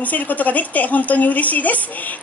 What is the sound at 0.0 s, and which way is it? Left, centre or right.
A woman's voice, left.